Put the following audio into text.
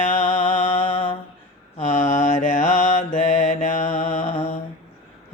ആരാധന.